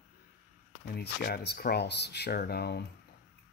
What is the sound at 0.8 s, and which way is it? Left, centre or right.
Speech, left.